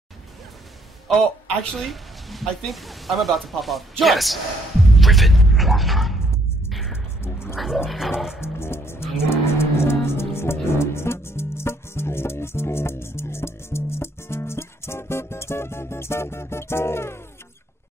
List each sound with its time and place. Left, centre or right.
1.8 s speech: centre
6.7 s music: centre
7.5 s speech: centre
8.4 s music: left